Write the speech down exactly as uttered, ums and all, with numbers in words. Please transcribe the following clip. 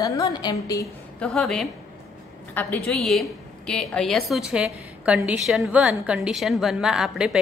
Non empty. તો હવે આપણે જોઈએ કે અહીંયા શું છે? Condition one. Condition વનમાં આપણે.